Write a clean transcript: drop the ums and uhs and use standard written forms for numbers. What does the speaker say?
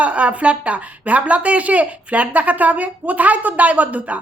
ফ্ল্যাটটা, ভ্যাবলাতে এসে ফ্ল্যাট দেখাতে হবে? কোথায় তোর দায়বদ্ধতা?